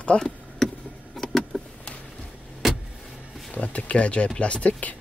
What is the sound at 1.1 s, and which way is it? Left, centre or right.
Vehicle, centre.